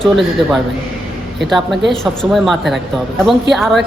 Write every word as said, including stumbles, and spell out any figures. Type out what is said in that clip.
চলে যেতে পারবেন। এটা আপনাকে সবসময় মাথায় রাখতে হবে। এবং কি আরও।